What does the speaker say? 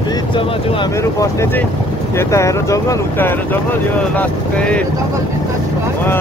बिचमा छौँ हामीहरू बस्ने चाहिँ, यता हेर जङ्गल, उता हेर जङ्गल, यो लास्ट चाहिँ।